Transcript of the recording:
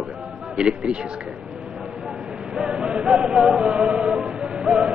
Электрическая.